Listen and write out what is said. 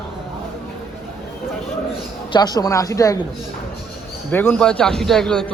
400 মানে 80 টাকা কিলো। বেগুন পাওয়া যাচ্ছে 80 টাকা কিলো দেখতে।